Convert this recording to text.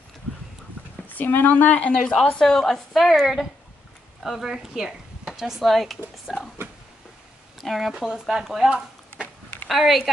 Zoom in on that. And there's also a third over here, just like so. And we're gonna pull this bad boy off. All right,